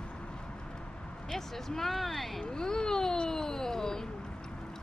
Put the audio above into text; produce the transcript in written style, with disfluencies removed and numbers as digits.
This is mine. Ooh.